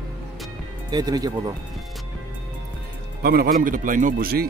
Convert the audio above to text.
Έτοιμη και από εδώ. Πάμε να βάλουμε και το πλαϊνό μπουζί.